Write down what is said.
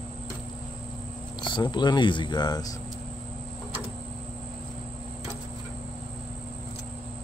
Simple and easy, guys.